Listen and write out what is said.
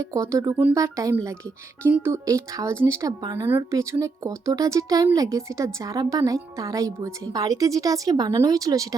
কতটুকুন বা টাইম লাগে, কিন্তু এই খাওয়া জিনিসটা বানানোর পেছনে কতটা যে টাইম লাগে সেটা যারা বানায় তারাই বোঝে। বাড়িতে যেটা আজকে বানানো হয়েছিল সেটা।